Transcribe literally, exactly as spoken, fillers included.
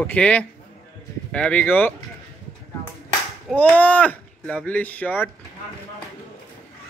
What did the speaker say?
Okay, here we go. Oh, lovely shot.